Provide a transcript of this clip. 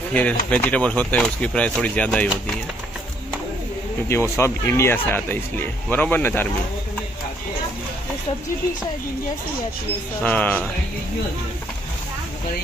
फिर वेजिटेबल्स होते हैं उसकी प्राइस थोड़ी ज़्यादा ही होती है, क्योंकि वो सब इंडिया से आता है इसलिए। बराबर ना चार्मी? ये सब्जी भी शायद इंडिया से ही आती है सर। हाँ।